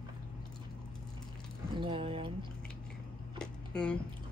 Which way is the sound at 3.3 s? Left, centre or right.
Centre.